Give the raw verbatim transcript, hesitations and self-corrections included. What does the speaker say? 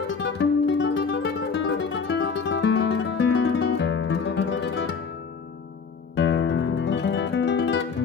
(no speech)